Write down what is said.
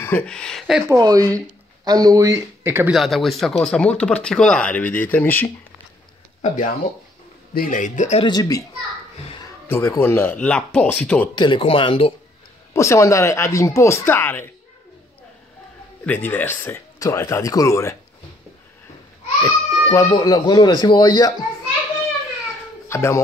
E poi a noi è capitata questa cosa molto particolare, vedete amici? Abbiamo dei LED RGB, dove con l'apposito telecomando possiamo andare ad impostare le diverse tonalità di colore. E qualora si voglia abbiamo